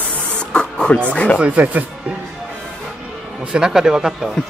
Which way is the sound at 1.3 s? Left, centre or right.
Right.